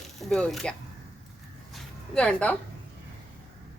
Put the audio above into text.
ഉപയോഗിക്കാം. ഇത് കണ്ടോ?